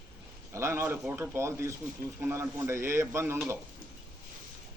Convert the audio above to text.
అలా 4 పూటలు పాలు తీసుకుని చూసుకున్నారనుకోండి, ఏ ఇబ్బంది ఉండదు.